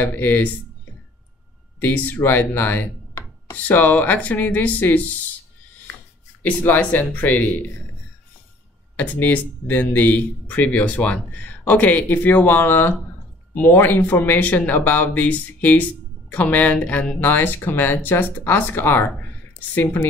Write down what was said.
Is this red line. So actually this is nice and pretty, at least than the previous one. Okay, if you wanna more information about this hist command and nice command, just ask R. Simply.